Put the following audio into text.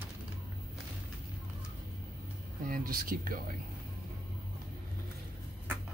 And just keep going.